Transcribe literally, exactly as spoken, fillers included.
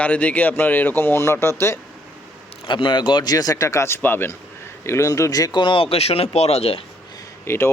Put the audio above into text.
চারিদিকে আপনার এরকম ওড়নাটাতে আপনারা গর্জিয়াস একটা কাজ পাবেন। এগুলো কিন্তু যে কোনো অকেশনে পরা যায়। এটা।